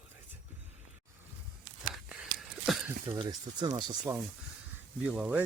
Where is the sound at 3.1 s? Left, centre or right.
Centre.